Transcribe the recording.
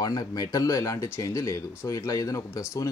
వాడిన మెటల్లో ఎలాంటి చేంజ్ లేదు. సో ఇట్లా ఏదైనా ఒక వస్తువుని